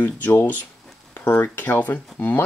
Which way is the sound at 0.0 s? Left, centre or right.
Left.